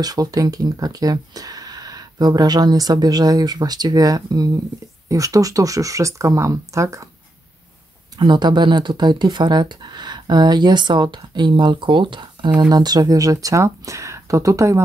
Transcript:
Wishful thinking, takie wyobrażanie sobie, że już właściwie już tuż, tuż, już wszystko mam, tak? Notabene tutaj Tiferet, Jesod i Malkut na drzewie życia. To tutaj